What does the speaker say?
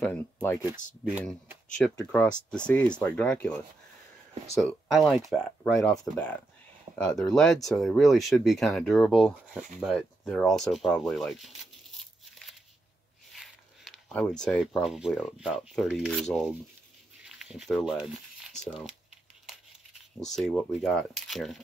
Like it's being shipped across the seas like Dracula. So I like that right off the bat. They're lead, so they really should be kind of durable, but they're also probably like, I would say probably about 30 years old if they're lead. So we'll see what we got here.